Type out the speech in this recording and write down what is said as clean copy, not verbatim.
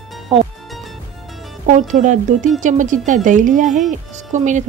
और थोड़ा 2-3 चम्मच जितना दही लिया है, उसको मैंने।